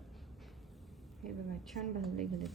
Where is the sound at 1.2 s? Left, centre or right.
Centre.